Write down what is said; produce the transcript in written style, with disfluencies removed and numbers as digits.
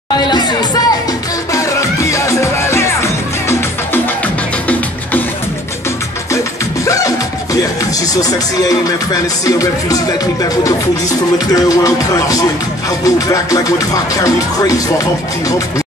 Baila así. En Barranquilla se baila así. Yeah, she's so sexy, I am in fantasy. A refugee like me back with the Fugees from a third world country. I go back like when Pop carried crates for Humpty Hump.